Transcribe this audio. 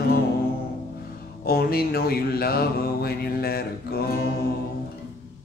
Only know you love her when you let her go.